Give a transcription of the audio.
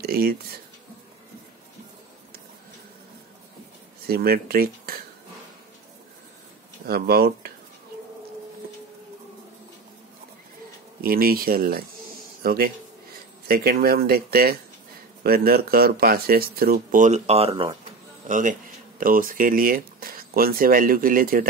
Is symmetric about initial line. Okay, second में हम देखते हैं whether curve passes through pole or not. Okay, तो उसके लिए कौन से वैल्यू के लिए थीटा।